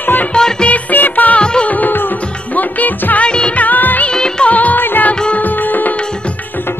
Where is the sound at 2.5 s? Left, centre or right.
Left.